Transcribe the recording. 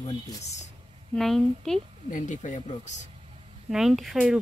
One piece. 90 95 approx. 95.